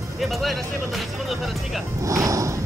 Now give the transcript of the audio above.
ए भगवान, रस्सी बंदो, रस्सी बंदो सर, रस्सी का।